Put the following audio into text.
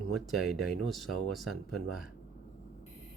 หัวใจไดโนเสาร์ว่าซั่นเพิ่นว่า